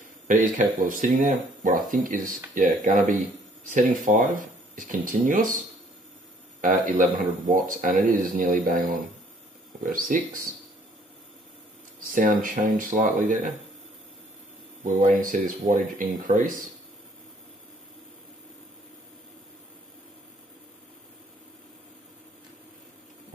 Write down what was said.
But it is capable of sitting there. What I think is, yeah, going to be setting 5 is continuous at 1100 watts, and it is nearly bang on. We'll go 6. Sound changed slightly there. We're waiting to see this wattage increase.